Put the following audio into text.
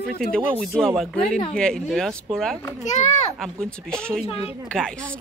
Everything, the way we do our grilling here in diaspora, I'm going to be showing you guys.